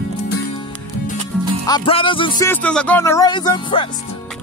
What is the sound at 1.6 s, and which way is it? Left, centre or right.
Speech, centre.